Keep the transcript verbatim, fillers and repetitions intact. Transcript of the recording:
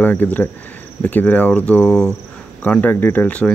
ಹಾಗಿದ್ರೆ ಬೇಕಿದ್ದರೆ ಅವ್ರದ್ದು ಕಾಂಟ್ಯಾಕ್ಟ್ ಡೀಟೇಲ್ಸು.